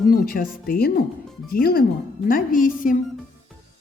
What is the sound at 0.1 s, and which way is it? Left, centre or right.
A woman's voice, left.